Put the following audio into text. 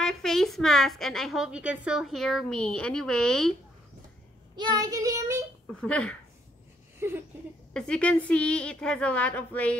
My face mask, and I hope you can still hear me. Anyway. Yeah, you can hear me. As you can see, it has a lot of layers.